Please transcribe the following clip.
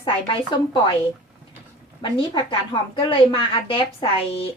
ใส่ใบส้มป่อย วันนี้ผักกาดหอมก็เลยมา adapt ใส่